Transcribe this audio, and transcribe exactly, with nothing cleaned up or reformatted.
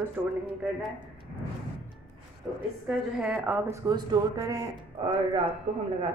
Store नहीं करना है। तो इसका जो है आप इसको स्टोर करें और रात को हम लगा।